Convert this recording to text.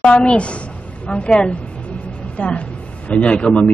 Promise, Uncle. Tita. Kanya ikaw.